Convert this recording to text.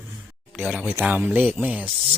เดี๋ยวเราไปตามเลขแม่